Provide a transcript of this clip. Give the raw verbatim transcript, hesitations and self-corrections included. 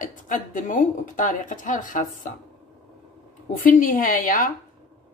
تقدمه بطريقتها الخاصة. وفي النهاية.